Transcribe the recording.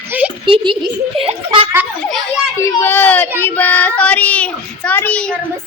Tiba, tiba. Sorry. Sorry.